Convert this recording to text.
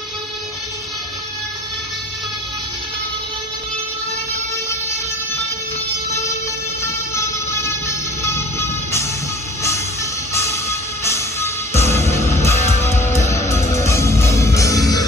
(no speech)